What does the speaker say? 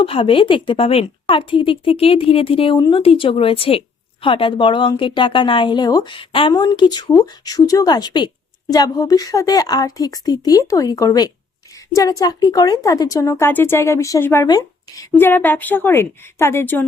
ভাবে দেখতে পাবেন। আর্থিক দিক থেকে ধীরে ধীরে উন্নতির যোগ রয়েছে। হঠাৎ বড় অঙ্কের টাকা না এলেও এমন কিছু সুযোগ আসবে যা ভবিষ্যতে আর্থিক স্থিতি তৈরি করবে। যারা চাকরি করেন তাদের জন্য কাজের জায়গায় বিশ্বাস বাড়বে। যারা ব্যবসা করেন তাদের জন্য।